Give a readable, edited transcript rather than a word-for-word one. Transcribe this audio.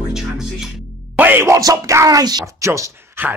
Transition. Hey, what's up, guys? I've just had.